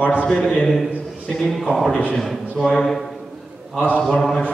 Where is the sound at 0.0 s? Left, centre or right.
Left.